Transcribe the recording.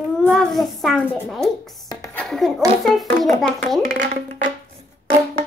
Love the sound it makes. You can also feed it back in.